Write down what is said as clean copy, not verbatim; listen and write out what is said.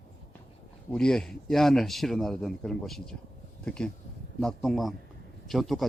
우리의 애안을 실어 나르던 그런 곳이죠. 특히 낙동강 전투까지.